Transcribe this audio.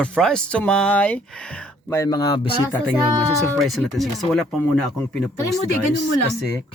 Surprise to may mga bisita tayong mga surprise natin sila. So wala pa muna akong pinopost, guys, kasi.